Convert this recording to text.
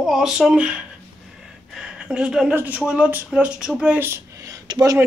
Awesome. And that's the toilet, and that's the toothpaste to brush my.